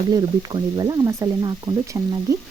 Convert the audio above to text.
ರುಬ್ಬಿಟ್ಕೊಂಡಿದ್ವಲ್ಲ, ಆ ಮಸಾಲೆನ ಹಾಕ್ಕೊಂಡು ಚೆನ್ನಾಗಿ.